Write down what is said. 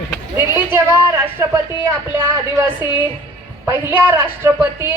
दिल्लीत जेव्हा राष्ट्रपती आपल्या आदिवासी पहिल्या राष्ट्रपती.